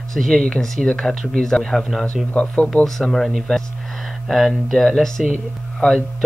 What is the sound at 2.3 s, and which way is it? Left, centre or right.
Speech, left.